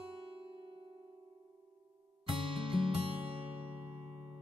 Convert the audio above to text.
(no speech)